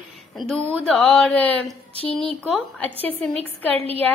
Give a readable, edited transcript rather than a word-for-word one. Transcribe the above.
दूध और चीनी को अच्छे से मिक्स कर लिया।